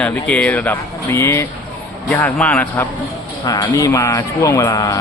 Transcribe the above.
ลิเกระดับนี้ ยากมากนะครับ หานี่มาช่วงเวลา